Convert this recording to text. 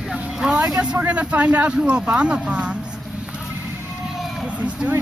Well, I guess we're going to find out who Obama bombs. He's doing.